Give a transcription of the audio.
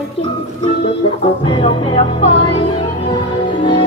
Get to see a little bit of fun.